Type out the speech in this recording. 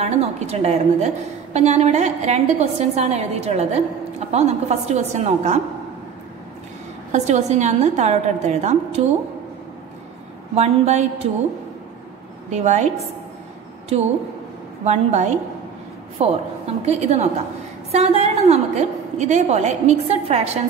നോക്കിയിട്ടുണ്ടായിരുന്നത്. അപ്പം ഞാനിവിടെ രണ്ട് ക്വസ്റ്റ്യൻസ് ആണ് എഴുതിയിട്ടുള്ളത്. അപ്പോൾ നമുക്ക് ഫസ്റ്റ് ക്വസ്റ്റ്യൻ നോക്കാം. ഫസ്റ്റ് ക്വസ്റ്റ്യൻ ഞാൻ താഴോട്ടെടുത്ത് എഴുതാം. 2 1/2 divides 2 1/4. നമുക്ക് ഇത് നോക്കാം. സാധാരണ നമുക്ക് ഇതേപോലെ മിക്സഡ് ഫ്രാക്ഷൻസ്